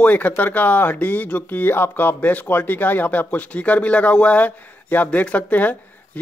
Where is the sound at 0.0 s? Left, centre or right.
Left.